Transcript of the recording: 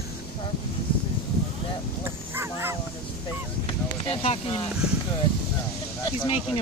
Talking to Susan with that look, smile on his face. He's not talking to me. Good. He's making a